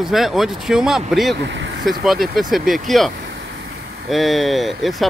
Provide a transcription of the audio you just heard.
Né, onde tinha um abrigo. Vocês podem perceber aqui, ó. Esse